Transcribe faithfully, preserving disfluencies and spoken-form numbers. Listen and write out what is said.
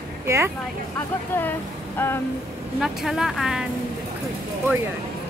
Yeah? Like, I got the um, Nutella and Oreo.